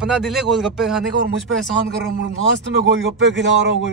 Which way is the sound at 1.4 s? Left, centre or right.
Right.